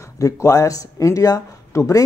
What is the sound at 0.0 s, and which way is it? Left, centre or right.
Speech, left.